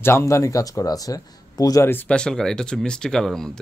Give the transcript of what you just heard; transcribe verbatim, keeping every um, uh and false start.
জামদানি কাজ করা আছে, পূজার স্পেশাল কালার, এটা হচ্ছে মিষ্টি কালারের মধ্যে।